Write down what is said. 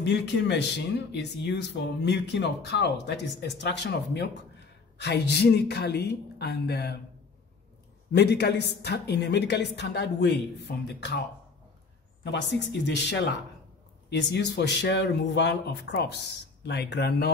Milking machine is used for milking of cows, that is extraction of milk hygienically and in a medically standard way from the cow. Number six is the sheller. It's used for shell removal of crops like groundnut.